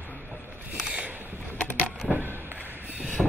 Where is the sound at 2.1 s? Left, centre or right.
Centre.